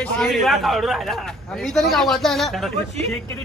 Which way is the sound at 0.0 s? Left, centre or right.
Centre.